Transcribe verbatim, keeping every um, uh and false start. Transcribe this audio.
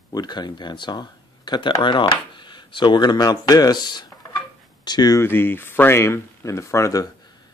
Wood cutting bandsaw. Cut that right off. So we're gonna mount this to the frame in the front of the